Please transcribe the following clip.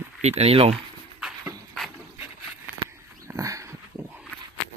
ปิดอันนี้ลง